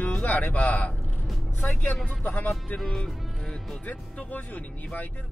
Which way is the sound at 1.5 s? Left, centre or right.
Left.